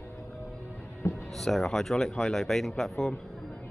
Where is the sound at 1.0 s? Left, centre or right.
Left.